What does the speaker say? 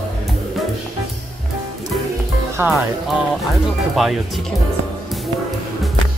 Hi, I'd like to buy a ticket.